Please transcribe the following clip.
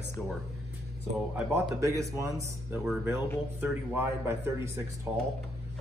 Door. So I bought the biggest ones that were available, 30 wide by 36 tall.